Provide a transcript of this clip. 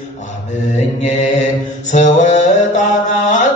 አምኜ ስወጣ።